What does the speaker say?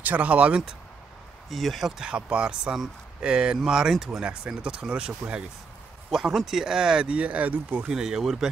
Jara habaabinta iyo xogta xabaarsan maaraynta wanaagsan ee dadka nolosha ku hagaysa. Waxaan runtii aad iyo aad u boorinayaa.